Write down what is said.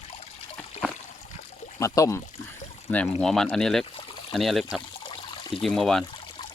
มาต้ม เนี่ยหัวมันอันนี้เล็ก อันนี้เล็กครับ จริงๆเมื่อวาน